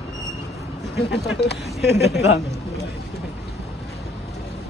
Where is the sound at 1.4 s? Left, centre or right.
Centre.